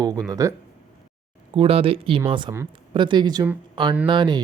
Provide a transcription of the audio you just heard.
പോകുന്നത്. കൂടാതെ ഈ മാസം പ്രത്യേകിച്ചും അണ്ണാനെയും.